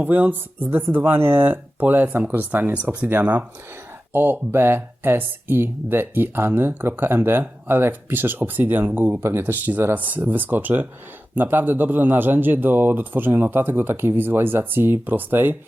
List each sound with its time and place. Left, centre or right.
0.0 s a man's voice: right